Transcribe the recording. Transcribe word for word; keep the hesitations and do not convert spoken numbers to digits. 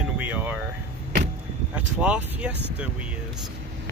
We are at La Fiesta we is.